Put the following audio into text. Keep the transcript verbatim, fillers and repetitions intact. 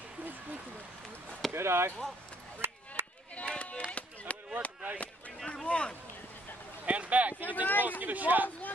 Good eye. Good working, Bryce. Three one. Hands back. Anything close, give it a shot.